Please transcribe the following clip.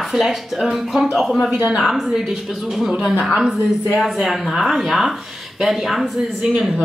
Vielleicht kommt auch immer wieder eine Amsel dich besuchen oder eine Amsel sehr, sehr nah, ja. Wer die Amsel singen hört.